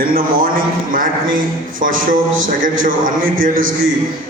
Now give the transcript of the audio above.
నిన్న morning matinee, first show, second show అన్ని థియేటర్స్కి.